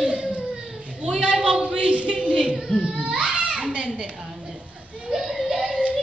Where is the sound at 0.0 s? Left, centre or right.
Right.